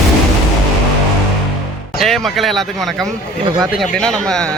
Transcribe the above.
ஏ மக்களே எல்லாத்துக்கும் வணக்கம். இப்போ பார்த்தீங்க அப்படின்னா நம்ம